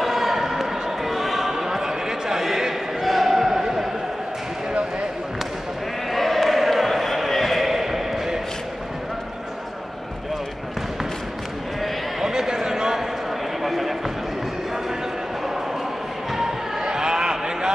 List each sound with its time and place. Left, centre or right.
0.0 s basketball bounce: centre
1.5 s a sound: centre
6.1 s basketball bounce: centre
12.2 s a sound: centre
13.6 s basketball bounce: centre
16.3 s basketball bounce: centre